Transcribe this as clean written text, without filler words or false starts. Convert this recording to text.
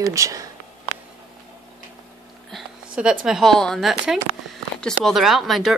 Huge. So that's my haul on that tank. Just while they're out, my dirt.